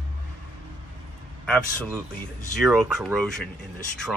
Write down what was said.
Absolutely zero corrosion in this trunk.